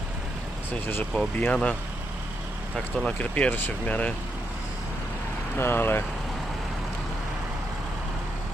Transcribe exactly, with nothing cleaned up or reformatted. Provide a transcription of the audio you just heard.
W sensie, że poobijana. Tak to lakier pierwszy w miarę. No ale.